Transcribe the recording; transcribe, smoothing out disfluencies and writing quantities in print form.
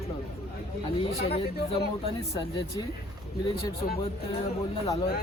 होतं. आणि ही शर्यत जमवताना सर्जाची मिलिंद शेठसोबत बोलणं झालं होतं.